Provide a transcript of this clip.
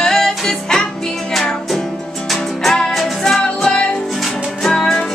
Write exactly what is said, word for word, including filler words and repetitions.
Just as happy now as I was when I.